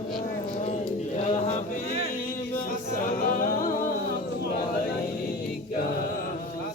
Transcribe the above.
ইয়া হাবিব সালাম আলাইকা।